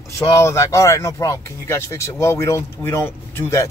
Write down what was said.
So I was like, all right, no problem. Can you guys fix it? Well, we don't do that.